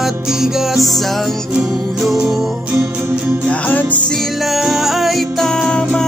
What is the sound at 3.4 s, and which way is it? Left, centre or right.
Music, centre.